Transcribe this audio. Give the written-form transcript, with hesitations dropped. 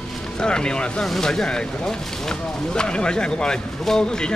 三两牛啦，三两牛排下来，三两牛排下来，我来，我包都钱。